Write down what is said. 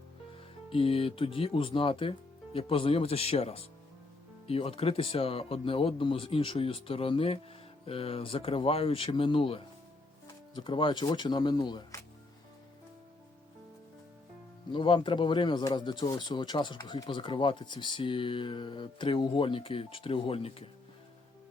І тоді узнати, як познайомитися ще раз. І відкритися одне одному з іншої сторони, закриваючи минуле, закриваючи очі на минуле. Ну, вам треба время зараз для цього всього часу, щоб позакривати ці всі треугольники, чотириугольники.